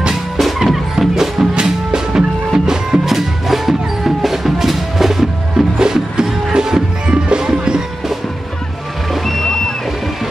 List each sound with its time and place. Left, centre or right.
0.1 s music: centre
1.5 s music: right; by 5.7 s centre
5.8 s music: centre
9.1 s music: centre